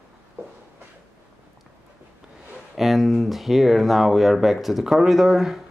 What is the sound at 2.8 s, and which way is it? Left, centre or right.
Speech, centre.